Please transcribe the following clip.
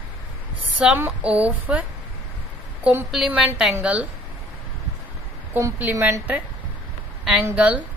Sum of complement angle.